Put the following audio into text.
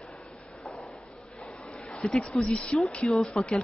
Cette exposition qui offre quelques